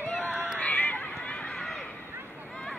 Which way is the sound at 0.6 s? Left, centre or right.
Left.